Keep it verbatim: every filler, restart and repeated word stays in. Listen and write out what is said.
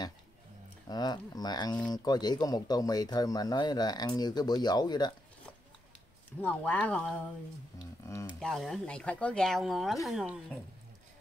Đó, mà ăn có chỉ có một tô mì thôi mà nói là ăn như cái bữa giỗ vậy đó. Ngon quá con ơi. Ừ, ừ. Trời ơi, này phải có rau ngon lắm á, ngon.